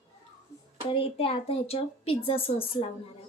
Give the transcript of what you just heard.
तर इथे आता ह्याच्यावर पिझ्झा सॉस लावणार आहे.